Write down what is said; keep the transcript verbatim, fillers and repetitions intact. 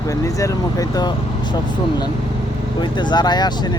নিজের মুখেই তো সব শুনলেন। কুয়েতে যারাই আসেন।